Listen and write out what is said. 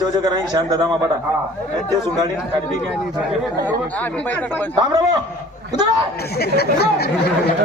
करा, शांतता मा बटा. ते सुंगाडी खाली. थांब रे भाऊ. उतर.